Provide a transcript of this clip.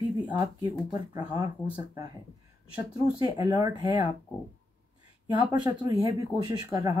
भी आपके ऊपर प्रहार हो सकता है। शत्रु से अलर्ट है आपको। यहाँ पर शत्रु यह भी कोशिश कर रहा।